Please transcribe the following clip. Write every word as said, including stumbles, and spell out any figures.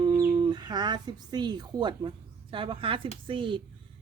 ห้าสิบสี่ขวดมั้งใช่ปะห้าสิบสี่